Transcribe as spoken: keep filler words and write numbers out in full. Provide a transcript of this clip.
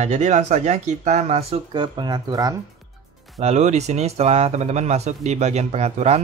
Nah, jadi langsung saja kita masuk ke pengaturan. Lalu di sini setelah teman-teman masuk di bagian pengaturan,